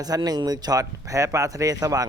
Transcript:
ชั้นหนึ่งหมึกช็อตแพปลาทะเลสว่าง